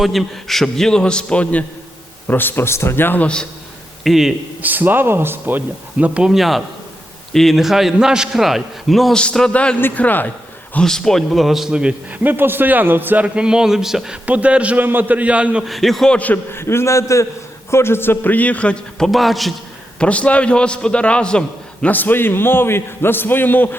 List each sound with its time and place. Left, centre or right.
0.0 s a man's voice: centre; by 3.2 s left
4.0 s a man's voice: centre
4.6 s a man's voice: right
6.3 s a man's voice: centre; by 10.3 s left
10.8 s a man's voice: centre
12.2 s a man's voice: right; by 14.2 s centre
14.3 s a man's voice: centre
15.6 s a man's voice: centre
16.1 s a man's voice: left; by 19.5 s centre
20.0 s a man's voice: centre
21.9 s a man's voice: left